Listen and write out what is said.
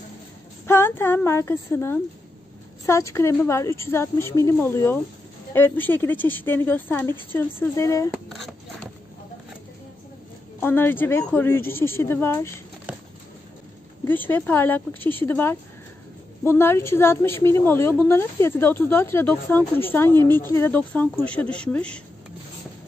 Pantene markasının saç kremi var. 360 milim oluyor. Evet, bu şekilde çeşitlerini göstermek istiyorum sizlere. Onarıcı ve koruyucu çeşidi var. Güç ve parlaklık çeşidi var. Bunlar 360 milim oluyor. Bunların fiyatı da 34 lira 90 kuruştan 22 lira 90 kuruşa düşmüş.